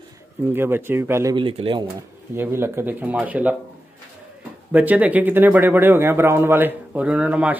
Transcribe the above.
इनके बच्चे भी पहले भी निकले हुए हैं, ये भी लग के देखें माशाल्लाह। बच्चे देखें कितने बड़े बड़े हो गए हैं ब्राउन वाले, और उन्होंने।